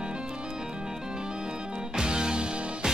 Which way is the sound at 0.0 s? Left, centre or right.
Right.